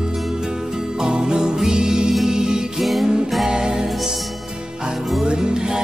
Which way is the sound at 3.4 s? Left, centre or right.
Centre.